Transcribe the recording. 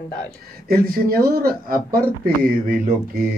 El diseñador, aparte de lo que